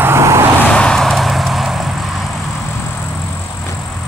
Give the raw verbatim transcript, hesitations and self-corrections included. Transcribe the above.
(no speech)